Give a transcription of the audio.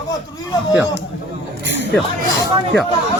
ဟဲ့ဟဲ့ဟဲ့။